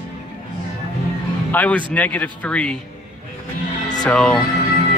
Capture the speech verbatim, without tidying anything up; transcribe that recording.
I was negative three, so.